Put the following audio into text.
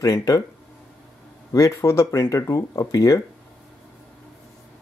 Printer. Wait for the printer to appear.